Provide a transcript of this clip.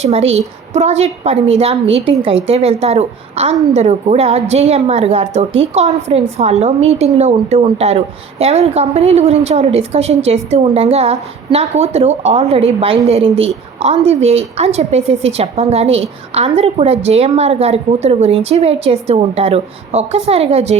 మరి ప్రాజెక్ట్ పని మీద మీటింగ్కి అయితే వెళ్తారు. అందరూ కూడా జేఎంఆర్ గారితో కాన్ఫరెన్స్ హాల్లో మీటింగ్లో ఉంటూ ఉంటారు. ఎవరు కంపెనీల గురించి వారు డిస్కషన్ చేస్తూ ఉండగా, నా కూతురు ఆల్రెడీ బయలుదేరింది, on the way అని చెప్పేసేసి చెప్పంగానే అందరూ కూడా జేఎంఆర్ గారి కూతురు గురించి వెయిట్ చేస్తూ ఉంటారు. ఒక్కసారిగా.